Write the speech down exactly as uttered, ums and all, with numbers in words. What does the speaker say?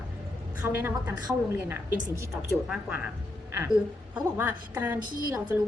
เขาแนะนำว่าการเข้าโรงเรียนอะเป็นสิ่งที่ตอบโจทย์มากกว่าอ่ะคือเขาก็บอกว่าการที่เราจะรู้